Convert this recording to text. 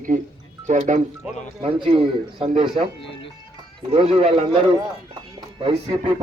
చేరడం మంచి సందేశం. ఈరోజు వాళ్ళందరూ వైసీపీ.